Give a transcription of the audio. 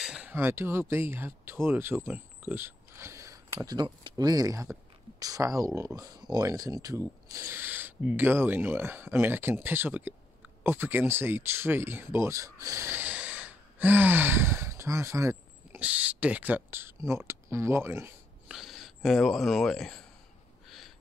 I do hope they have toilets open, because I do not really have a trowel or anything to go anywhere. I mean, I can piss up against a tree, but trying to find a stick that's not rotten. Yeah, rotten away.